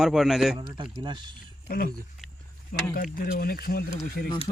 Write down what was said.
আমার পর নাই দে। একটা গ্লাস। লঙ্কার ধরে অনেক সময় ধরে বসে রয়েছি।